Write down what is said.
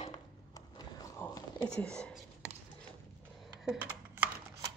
Oh, it is.